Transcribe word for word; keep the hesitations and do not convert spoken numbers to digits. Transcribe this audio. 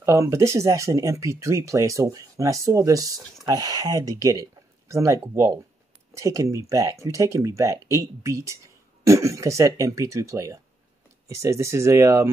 Um, but this is actually an M P three player. So when I saw this, I had to get it. 'Cause I'm like, whoa, taking me back. You're taking me back. eight beat cassette M P three player. It says this is a, um,